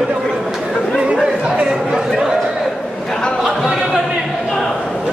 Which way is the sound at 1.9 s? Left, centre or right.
Centre.